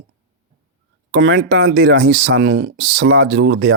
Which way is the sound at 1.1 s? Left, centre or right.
Right.